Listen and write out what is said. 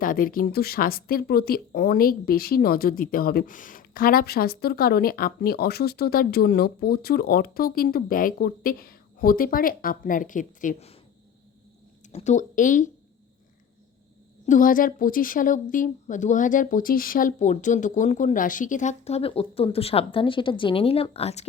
তাদের কিন্তু স্বাস্থ্যের প্রতি অনেক বেশি নজর দিতে হবে। খারাপ স্বাস্থ্যর কারণে আপনি অসুস্থতার জন্য প্রচুর অর্থও কিন্তু ব্যয় করতে হতে পারে আপনার ক্ষেত্রে। তো এই 2025 সাল অবধি, 2025 সাল পর্যন্ত কোন কোন রাশিকে থাকতে হবে অত্যন্ত সাবধানে, সেটা জেনে নিলাম আজকে।